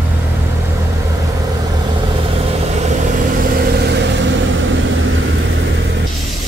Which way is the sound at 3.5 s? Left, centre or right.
Right.